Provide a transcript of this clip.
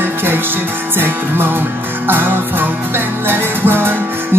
Take the moment of hope and let it run.